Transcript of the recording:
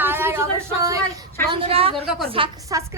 আর অবশ্যই বন্ধুরা সাবস্ক্রাইব।